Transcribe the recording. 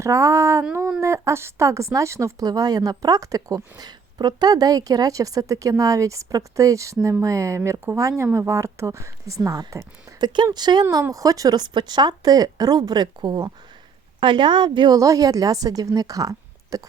Гра, не аж так значно впливає на практику, проте деякі речі все-таки навіть з практичними міркуваннями варто знати. Таким чином, хочу розпочати рубрику а-ля «Біологія для садівника». Так.